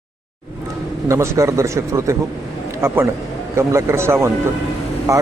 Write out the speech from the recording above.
नमस्कार दर्शक श्रोते हो, आपण कमलाकर सावंत.